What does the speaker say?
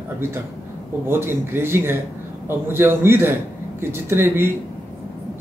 अभी तक वो बहुत ही इंकरेजिंग है और मुझे उम्मीद है कि जितने भी।